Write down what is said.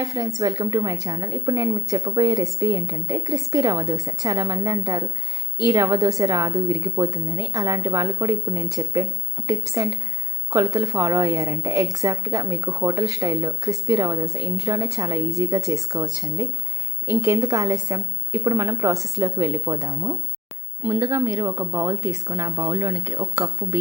Hi friends, welcome to my channel. ఇప్పుడు నేను మీకు చెప్పబోయే రెసిపీ ఏంటంటే క్రిస్పీ రవ్వ దోశ. చాలామంది అంటారు ఈ రవ్వ దోశ రాదు, విరిగిపోతుందని. అలాంటి వాళ్ళు కూడా ఇప్పుడు నేను చెప్పే టిప్స్ అండ్ కొలతలు ఫాలో అయ్యారంటే ఎగ్జాక్ట్గా మీకు హోటల్ స్టైల్లో క్రిస్పీ రవ్వ దోశ ఇంట్లోనే చాలా ఈజీగా చేసుకోవచ్చండి. ఇంకెందుకు ఆలస్యం, ఇప్పుడు మనం ప్రాసెస్లోకి వెళ్ళిపోదాము. ముందుగా మీరు ఒక బౌల్ తీసుకుని ఆ బౌల్లోనికి ఒక కప్పు